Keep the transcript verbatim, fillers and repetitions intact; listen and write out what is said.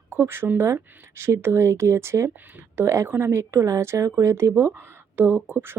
খুব সুন্দর সিদ্ধ হয়ে গিয়েছে। তো এখন আমি একটু লাড়াচাড়া করে দিব। তো খুব।